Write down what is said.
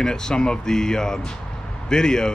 At some of the videos.